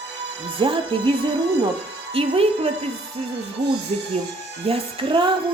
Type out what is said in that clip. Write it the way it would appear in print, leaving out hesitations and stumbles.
Взяти візерунок і викласти з гудзиків яскраву.